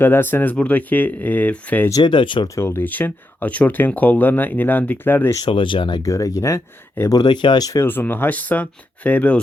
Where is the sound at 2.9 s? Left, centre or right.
Left.